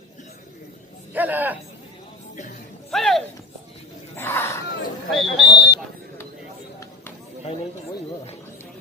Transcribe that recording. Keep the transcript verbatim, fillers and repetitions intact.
Hele. Hey. Hey.